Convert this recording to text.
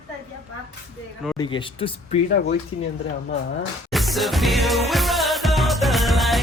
ನೋಡಿ, ಎಷ್ಟು ಸ್ಪೀಡಾಗಿ ಹೋಯ್ತೀನಿ ಅಂದ್ರೆ ಅಮ್ಮ.